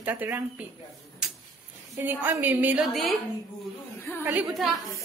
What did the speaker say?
Ta Terangpi. Ini oi meme lo di. Kali putha.